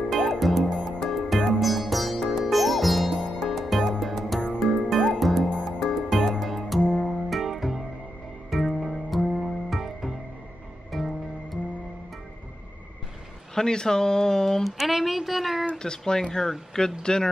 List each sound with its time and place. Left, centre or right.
0.1 s music: centre
13.6 s speech: centre
14.6 s speech: centre
16.1 s speech: centre